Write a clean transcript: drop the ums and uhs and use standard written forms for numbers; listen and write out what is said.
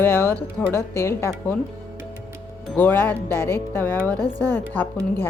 तव्यावर थोडं तेल टाकून गोळा डायरेक्ट तव्यावरच थापून घ्या.